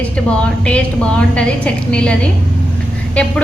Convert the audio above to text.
Taste బాగుంటుంది చట్నీలది. ఎప్పుడు.